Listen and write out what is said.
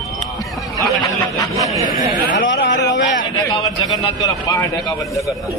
હાલો હાલો હારું હવે. 51 જગન્નાથ કરો, 65 51 જગન્નાથ.